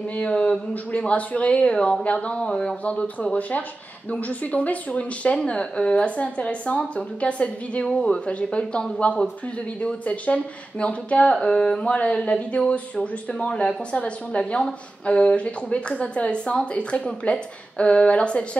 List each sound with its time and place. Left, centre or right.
0.1 s a woman's voice: left
7.8 s a woman's voice: centre